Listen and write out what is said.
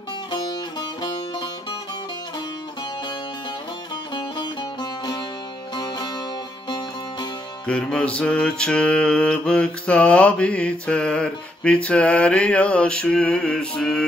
Kırmızı çıbıkta biter, biter yaş üzüm.